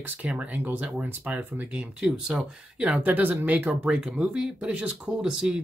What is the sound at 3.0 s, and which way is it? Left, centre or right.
Speech, right.